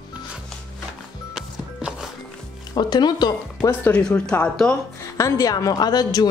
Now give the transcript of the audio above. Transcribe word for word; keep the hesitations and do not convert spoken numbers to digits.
Ottenuto questo risultato, andiamo ad aggiungere